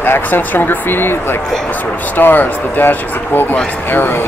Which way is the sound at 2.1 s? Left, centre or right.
Left.